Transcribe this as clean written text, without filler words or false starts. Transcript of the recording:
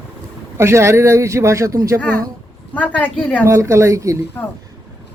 अशी अरेरावीची भाषा तुमच्या हा, मालकाला केली आमच्या. मालकालाही केली. हो.